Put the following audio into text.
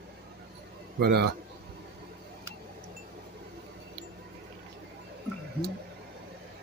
But.